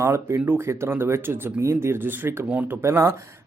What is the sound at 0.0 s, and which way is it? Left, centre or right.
Speech, right.